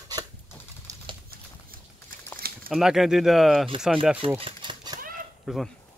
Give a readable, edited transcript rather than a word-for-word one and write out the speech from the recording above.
I'm not going to do the sudden death rule. First one.